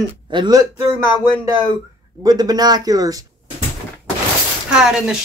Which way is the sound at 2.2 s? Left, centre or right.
Centre.